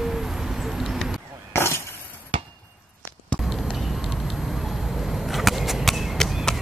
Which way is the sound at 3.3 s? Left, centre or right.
Centre.